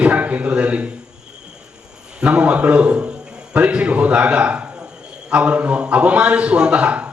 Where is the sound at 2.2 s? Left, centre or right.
Right.